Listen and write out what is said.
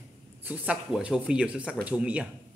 Xúc sắc của châu Phi và xúc sắc của châu Mỹ à?